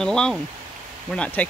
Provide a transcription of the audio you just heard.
Alone. We're not taking.